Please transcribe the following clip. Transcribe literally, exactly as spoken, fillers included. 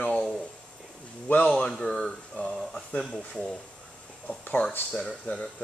Know, well under uh, a thimbleful of parts that are that are.